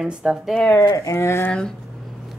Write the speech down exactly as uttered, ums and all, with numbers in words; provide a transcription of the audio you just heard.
And stuff there, and.